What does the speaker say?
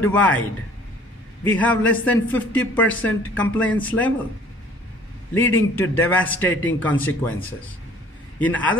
Worldwide, we have less than 50% compliance level, leading to devastating consequences. In other